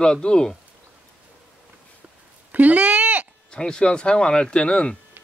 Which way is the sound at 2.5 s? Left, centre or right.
Right.